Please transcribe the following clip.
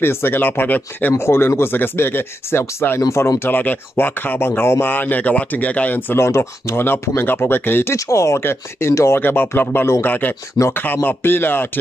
Ke lapha ke emrholweni ukuze ke sibeke siyakusayina. Umfana omdala ke wakhaba ngawo mane ke, wathi ngeke ayenze loo nto, ngcono aphume ngapha kwegeyithi. Itsho ke into ke baphulaphula malunga ke noKhama Billiat.